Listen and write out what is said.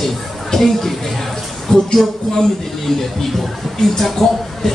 Kenke they have. Kojo Kwame they name their people. Intako, the